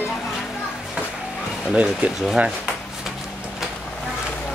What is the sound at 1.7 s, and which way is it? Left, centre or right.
Speech, right.